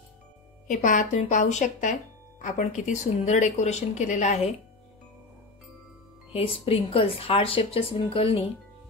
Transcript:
हे पहा, तुम्ही पाहू शकताय आपण किती सुंदर डेकोरेशन केलेलं आहे. हे स्प्रिंकल्स, हार्ट शेपच्या स्प्रिंकलनी.